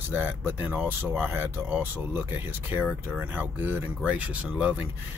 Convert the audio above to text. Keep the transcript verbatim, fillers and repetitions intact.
That, but then also I had to also look at his character and how good and gracious and loving.